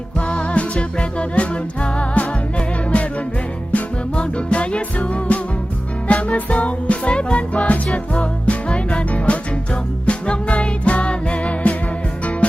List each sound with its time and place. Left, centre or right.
0.2 s music: left